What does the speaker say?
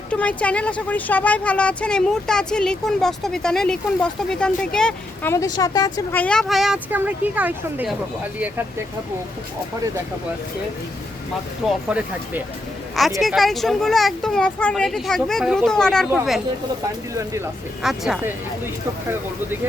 To my channel. আশা করি সবাই ভালো আছেন। এই মুহূর্তে আছি লিখন বস্ত্রবিতানে। লিখন বস্ত্রবিতান থেকে আমাদের সাথে আছে ভাইয়া। ভাইয়া, আজকে আমরা কি কালেকশন দেখব? আলিয়া কাট দেখাবো, খুব অফারে দেখাবো আজকে, মাত্র অফারে থাকবে। আজকে কালেকশনগুলো একদম অফার রেটে থাকবে, দ্রুত অর্ডার করবেন। এগুলো বান্ডিল বান্ডিল আছে। আচ্ছা। ঠিক আছে, এগুলো স্টক থাকা করবো দেখে।